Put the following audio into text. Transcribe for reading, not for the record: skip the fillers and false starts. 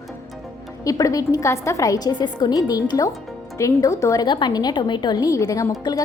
ఇప్పుడు వీటిని కాస్త ఫ్రై చేసేసుకుని దీంట్లో 2 దోరగా పండిన టొమాటోల్ని ఈ విధంగా ముక్కలుగా